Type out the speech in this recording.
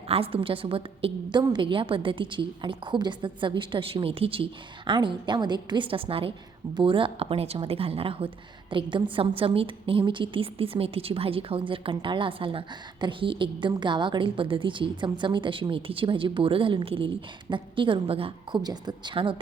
आज तुमच्यासोबत एकदम वेगळ्या पद्धतीची आणि खूप जास्त चविष्ट अशी मेथीची आणि त्यामध्ये एक ट्विस्ट असणारे बोरं आपण याच्यामध्ये घालणार आहोत. तर एकदम चमचमीत नेहमीची तीच तीच मेथीची भाजी खाऊन जर कंटाळला असाल ना, तर ही एकदम गावाकडील पद्धतीची चमचमीत अशी मेथीची भाजी बोरं घालून केलेली नक्की करून बघा, खूप जास्त छान होते.